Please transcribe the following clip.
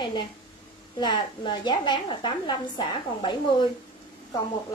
Này nè là mà giá bán là 85, xả còn 70. Còn một.